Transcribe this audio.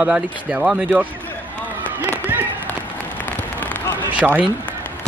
Beraberlik devam ediyor. Şahin.